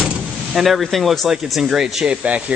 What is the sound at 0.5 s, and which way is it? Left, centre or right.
Speech, centre.